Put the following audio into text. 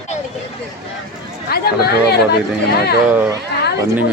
அடுத்ததாக பார்த்துக்கிட்டிங்கனாக்கா பன்னி.